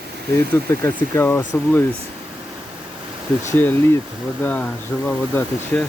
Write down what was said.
І тут така цікава особливість. Тече лід, вода, жива вода тече.